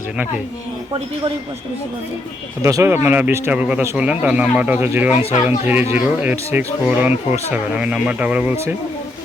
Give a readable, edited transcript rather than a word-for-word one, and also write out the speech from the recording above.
নাকি? হ্যাঁ, গরিবই গরিব কষ্ট বেশি বোঝে। তো দর্শক, আপনারা বৃষ্টি আপুর কথা শুনলেন। তার নাম্বারটা হচ্ছে 01730864147। আমি নাম্বারটা আবার বলছি।